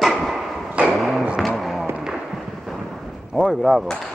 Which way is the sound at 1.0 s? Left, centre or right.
Centre.